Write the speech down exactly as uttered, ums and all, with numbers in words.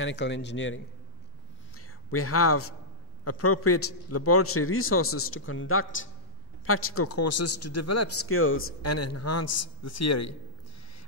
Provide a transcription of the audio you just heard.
Mechanical engineering. We have appropriate laboratory resources to conduct practical courses to develop skills and enhance the theory.